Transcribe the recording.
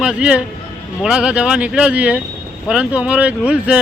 છીએ, મોડાસા જવા નીકળ્યા છીએ, પરંતુ અમારો એક રૂલ છે.